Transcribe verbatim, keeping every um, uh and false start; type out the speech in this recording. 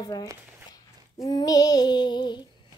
Me.